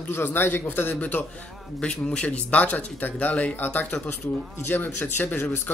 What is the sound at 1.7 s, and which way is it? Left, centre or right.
Speech, centre.